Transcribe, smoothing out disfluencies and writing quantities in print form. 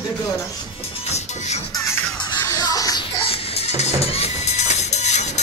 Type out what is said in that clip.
Perdona.